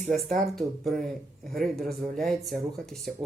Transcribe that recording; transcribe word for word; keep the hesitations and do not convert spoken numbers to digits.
Після старту гри дозволяється рухатися.